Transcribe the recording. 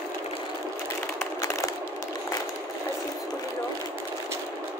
Chips খুলি লওঁ।